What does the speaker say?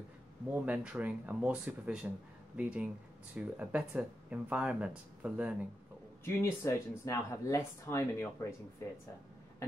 More mentoring and more supervision, leading to a better environment for learning. Junior surgeons now have less time in the operating theatre and